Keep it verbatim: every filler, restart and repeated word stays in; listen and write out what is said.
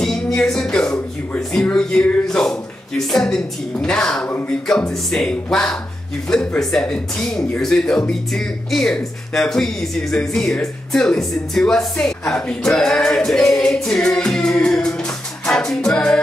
Years ago, you were zero years old. You're seventeen now, and we've got to say, wow, you've lived for seventeen years with only two ears. Now please use those ears to listen to us sing. Happy birthday to you. Happy birthday.